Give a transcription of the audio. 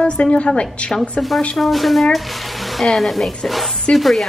Then you'll have like chunks of marshmallows in there, and it makes it super yummy.